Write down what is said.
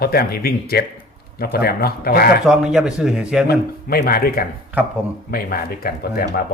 พ่อแต้มให้วิ่ง7เนาะพ่อแต้มเนาะแต่ว่า 7กับ2นี่อย่าไปซื้อให้เสียเงิน ไม่มาด้วยกัน ครับผม ไม่มาด้วยกันพ่อแต้มมา